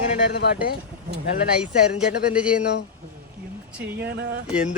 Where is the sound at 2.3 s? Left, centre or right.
Centre.